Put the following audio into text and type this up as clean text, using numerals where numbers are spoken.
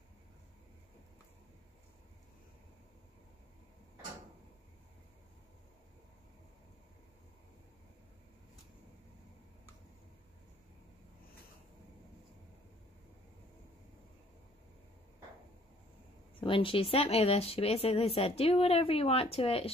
So when she sent me this, she basically said, do whatever you want to it.